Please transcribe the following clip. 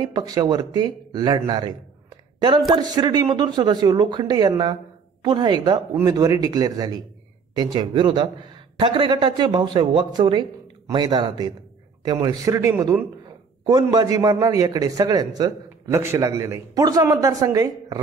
पक्षावर ते लढणार आहेत. त्यानंतर शिर्डीमधून सदाशिव लोखंडे यांना पुन्हा एकदा उमेदवारी डिक्लेअर झाली. त्यांच्या विरोधात ठाकरे गटाचे भाऊसाहेब वाकचौरे मैदानात आहेत. त्यामुळे शिर्डीमधून कोण बाजी मारणार याकडे सगळ्यांचं लक्ष लागलेलं आहे. पुढचा मतदारसंघ आहे.